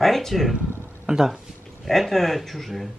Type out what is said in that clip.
А эти? Да. Это чужие.